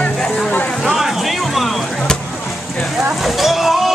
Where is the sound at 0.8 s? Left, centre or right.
Centre.